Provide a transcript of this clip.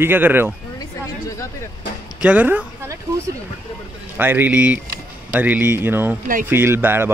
ये क्या कर रहे हो? क्या कर रहे हो? खाना ठूस रही हूँ। I really feel bad about.